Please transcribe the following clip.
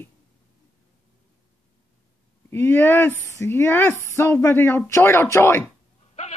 Yes, yes, already. I'll join, I'll join!